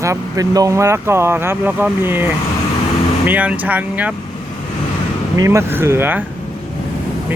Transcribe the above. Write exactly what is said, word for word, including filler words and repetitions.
ครับเป็นดงมะละกอครับ แล้วก็มี มีอัญชันครับ มีมะเขือ